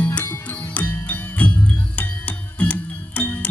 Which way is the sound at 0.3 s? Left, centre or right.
Left.